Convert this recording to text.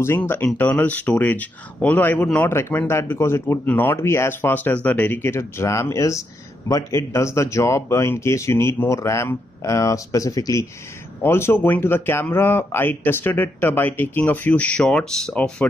Using the internal storage, although I would not recommend that because it would not be as fast as the dedicated RAM is, but it does the job in case you need more RAM specifically. Also, going to the camera, I tested it by taking a few shots of